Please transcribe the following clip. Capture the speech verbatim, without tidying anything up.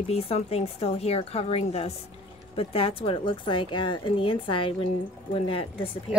Be something still here covering this, but that's what it looks like uh, in the inside when, when that disappears.